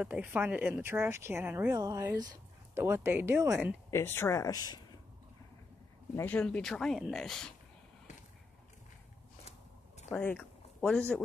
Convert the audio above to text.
That they find it in the trash can and realize that what they doing is trash. And they shouldn't be trying this. Like, what is it?